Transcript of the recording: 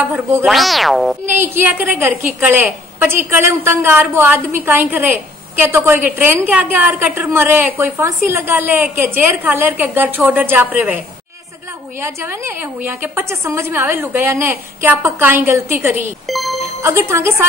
भरबो करा। नहीं किया करे घर की कले, पछे कले हूँ तंग आर वो आदमी काई करे, के तो कोई के ट्रेन के आगे आर कटर मरे, कोई फांसी लगा ले, के जेर खा ले, के घर छोड़र जा परे वे। ए सगळा हुया जावे ने, ए हुया के पछे समझ में आवे लुगाया ने कि आपां काई गलती करी। अगर थाके साथ